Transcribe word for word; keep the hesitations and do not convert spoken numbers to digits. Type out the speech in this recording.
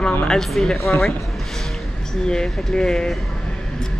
Elle le sait, là. Ouais, ouais. Puis, euh, fait que là,